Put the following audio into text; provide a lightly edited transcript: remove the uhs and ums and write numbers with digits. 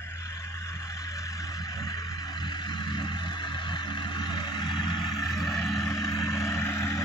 (no speech)